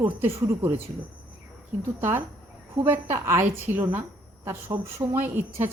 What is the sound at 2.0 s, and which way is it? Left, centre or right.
A woman's voice, right.